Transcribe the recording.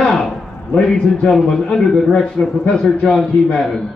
Now, ladies and gentlemen, under the direction of Professor John T. Madden,